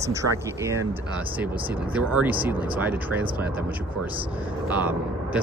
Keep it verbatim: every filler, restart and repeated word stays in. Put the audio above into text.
Some Trachy and uh, sable seedlings. They were already seedlings, so I had to transplant them, which of course um,